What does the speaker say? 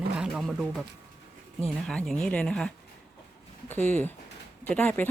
นะคะ เรามาดูแบบ นี่นะคะ อย่างนี้เลยนะคะ คือ จะได้ไป